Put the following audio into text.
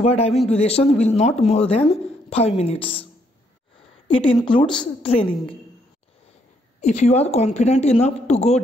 Scuba diving duration will not more than 5 minutes. It includes training. If you are confident enough to go